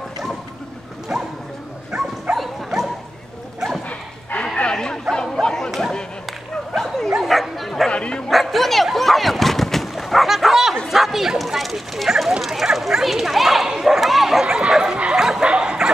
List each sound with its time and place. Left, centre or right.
1.1 s bow-wow: centre
5.1 s bow-wow: centre
6.7 s bow-wow: centre
7.9 s bow-wow: left
8.3 s a sound: centre
10.9 s bow-wow: centre
13.7 s a sound: centre
14.4 s bow-wow: centre